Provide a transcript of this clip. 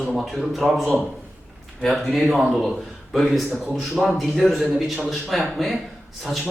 Atıyorum Trabzon veya Güneydoğu Anadolu bölgesinde konuşulan diller üzerine bir çalışma yapmayı saçma.